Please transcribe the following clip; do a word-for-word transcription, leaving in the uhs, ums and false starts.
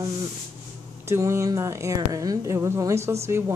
Doing that errand. It was only supposed to be one.